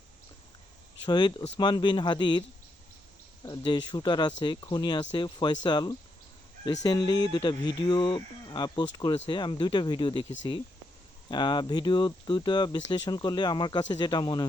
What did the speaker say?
শহীদ ওসমান বিন হাদির যে শুটার আছে, খুনি আছে ফয়সাল, রিসেন্টলি দুটা ভিডিও পোস্ট করেছে। আমি দুইটা ভিডিও দেখেছি। ভিডিও দুটো বিশ্লেষণ করলে আমার কাছে যেটা মনে